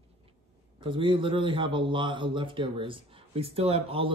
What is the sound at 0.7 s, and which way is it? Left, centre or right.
A man's voice, centre.